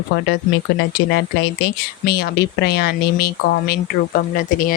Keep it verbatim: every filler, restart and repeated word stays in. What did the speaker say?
Photos మీకు నచ్చినట్లయితే మీ అభిప్రాయాన్ని మీ కామెంట్ రూపంలో తెలియ.